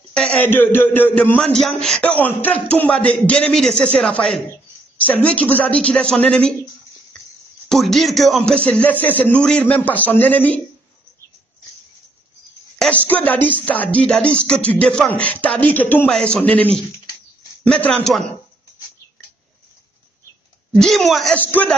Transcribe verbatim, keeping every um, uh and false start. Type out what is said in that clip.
De, de, de, de Mandiang et on traite Toumba d'ennemi de C C Raphaël. C'est lui qui vous a dit qu'il est son ennemi? Pour dire qu'on peut se laisser se nourrir même par son ennemi? Est-ce que Dadis t'a dit, Dadis que tu défends, t'a dit que Toumba est son ennemi? Maître Antoine, dis-moi, est-ce que